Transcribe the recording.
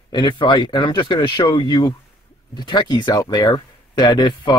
And I'm just going to show you the techies out there that if